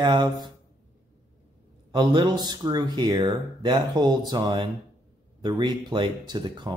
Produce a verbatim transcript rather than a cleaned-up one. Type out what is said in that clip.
Have a little screw here that holds on the reed plate to the comb.